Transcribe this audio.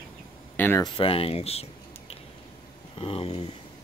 And her fangs.